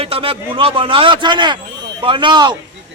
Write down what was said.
તમે ગુનો બનાવ્યો છે ને, બનાવ.